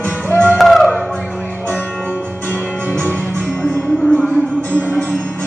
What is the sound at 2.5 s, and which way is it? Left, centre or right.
Music, right.